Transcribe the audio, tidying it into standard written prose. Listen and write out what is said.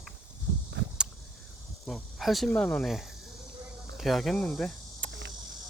뭐 80만 원에 계약했는데.